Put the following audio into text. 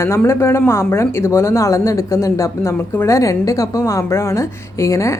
നമ്മളിപ്പോൾ ഇവിടെ മാമ്പഴം ഇതുപോലെ ഒന്ന് അളന്നെടുക്കുന്നുണ്ട്. അപ്പം നമുക്കിവിടെ 2 കപ്പ് മാമ്പഴമാണ് ഇങ്ങനെ